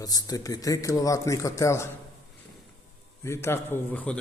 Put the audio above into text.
25 кВт котел. І так виходить.